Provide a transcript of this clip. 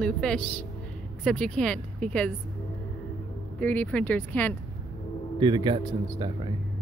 Fish. Except you can't because 3D printers can't do the guts and stuff, right?